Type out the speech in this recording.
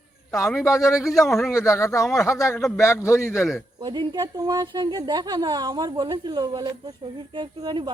তা আমি বাজারে গেছি, আমার সঙ্গে দেখা, তা আমার হাতে একটা ব্যাগ ধরিয়ে দিলে। ওদিনকে তোমার সঙ্গে দেখা না, আমার বলেছিল, বলে তো শ্বশুরকে একটুখানি।